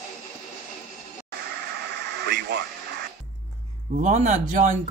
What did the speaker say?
What do you want? Wanna join?